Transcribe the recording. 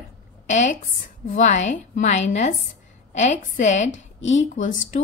X y minus x z equals to.